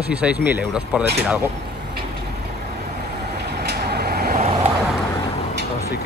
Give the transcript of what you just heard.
Y 6.000 euros, por decir algo. Así que